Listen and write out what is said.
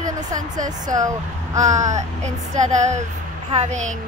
In the census, so instead of having